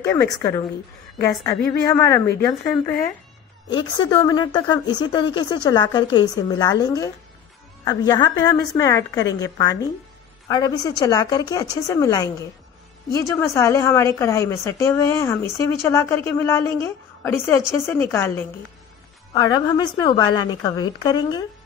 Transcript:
के मिक्स करूंगी। गैस अभी भी हमारा मीडियम फ्लेम पे है। 1 से 2 मिनट तक हम इसी तरीके से चला करके इसे मिला लेंगे। अब यहाँ पे हम इसमें ऐड करेंगे पानी और अब इसे चला करके अच्छे से मिलाएंगे। ये जो मसाले हमारे कढ़ाई में सटे हुए हैं हम इसे भी चला करके मिला लेंगे और इसे अच्छे से निकाल लेंगे। और अब हम इसमें उबाल आने का वेट करेंगे।